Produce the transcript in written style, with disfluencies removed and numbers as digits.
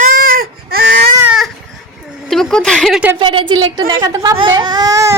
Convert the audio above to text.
তুমি কোথায় উঠে পেরেছিলে একটু দেখাতে পারবে?